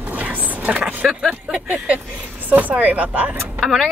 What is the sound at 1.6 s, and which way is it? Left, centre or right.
Speech, right.